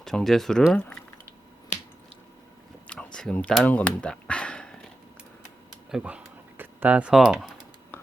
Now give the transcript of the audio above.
정제수를 지금 따는 겁니다. 아이고, 이렇게 따서.